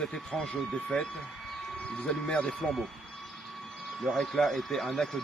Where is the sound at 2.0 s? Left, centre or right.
Centre.